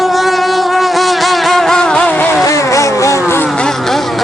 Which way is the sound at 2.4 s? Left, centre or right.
Left.